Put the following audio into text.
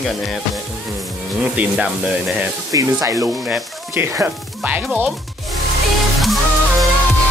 กันนะครับนะ ตีนดำเลยนะฮะตีนเป็นใส่ลุงนะครับโอเคครับไปครับผม